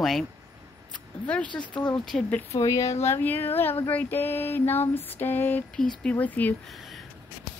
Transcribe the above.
Anyway, there's just a little tidbit for you. I love you. Have a great day. Namaste. Peace be with you.